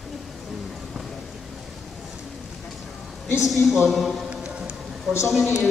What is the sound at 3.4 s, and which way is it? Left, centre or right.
Speech, centre.